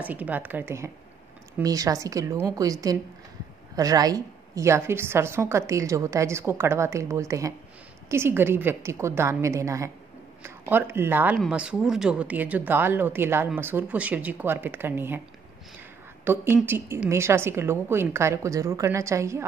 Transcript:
राशि की बात करते हैं। मेष राशि के लोगों को इस दिन राई या फिर सरसों का तेल जो होता है, जिसको कड़वा तेल बोलते हैं, किसी गरीब व्यक्ति को दान में देना है। और लाल मसूर जो होती है, जो दाल होती है लाल मसूर, वो शिव जी को अर्पित करनी है। तो इन मेष राशि के लोगों को इन कार्यों को जरूर करना चाहिए।